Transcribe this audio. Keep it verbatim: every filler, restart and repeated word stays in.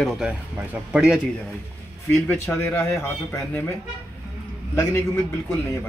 होता है भाई साहब, बढ़िया चीज़ है भाई, फील भी अच्छा दे रहा है, हाथ में पहनने में लगने की उम्मीद बिल्कुल नहीं है भाई।